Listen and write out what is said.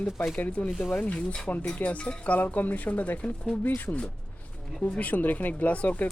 কিন্তু পাইকারিতেও নিতে পারেন, হিউজ কোয়ান্টিটি আছে। কালার কম্বিনেশনটা দেখেন খুবই সুন্দর, খুবই সুন্দর। এখানে গ্লাস ওয়ার্কের।